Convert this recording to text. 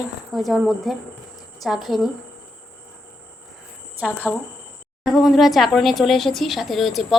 হয়ে যাওয়ার মধ্যে চা খেয়ে নিই, চা খাবো। দেখো বন্ধুরা, চা করে নিয়ে চলে এসেছি, সাথে রয়েছে।